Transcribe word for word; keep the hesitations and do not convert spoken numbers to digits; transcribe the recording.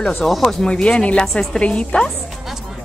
Los ojos, muy bien. ¿Y las estrellitas?